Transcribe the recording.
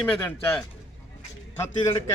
ویں دن چ ہے، 38 دن۔